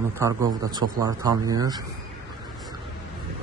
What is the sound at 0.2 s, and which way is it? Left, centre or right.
A man's voice, centre.